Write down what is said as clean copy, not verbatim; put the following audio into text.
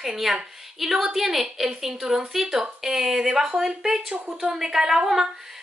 Genial. Y luego tiene el cinturoncito debajo del pecho, justo donde cae la goma.